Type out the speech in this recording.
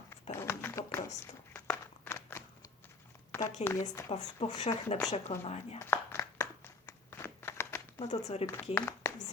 W pełni po prostu. Takie jest powszechne przekonanie. No to co, rybki?